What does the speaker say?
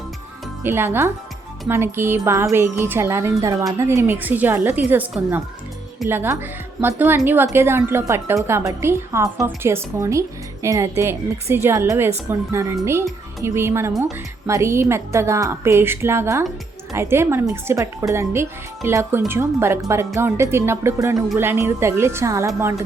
ఇలాగా మనకి బాగా వేగి చల్లారిన తర్వాత దీన్ని మిక్సీ జార్లో తీసేసుకుందాం. ఇలాగా మొత్తం అన్నీ ఒకే దాంట్లో పట్టవు కాబట్టి హాఫ్ హాఫ్ చేసుకొని నేనైతే మిక్సీ జార్లో వేసుకుంటున్నానండి. ఇవి మనము మరీ మెత్తగా పేస్ట్ లాగా అయితే మనం మిక్సీ పట్టకూడదండి. ఇలా కొంచెం బరక బరకగా ఉంటే తిన్నప్పుడు కూడా నువ్వులు అనేది తగిలి చాలా బాగుంటుంది.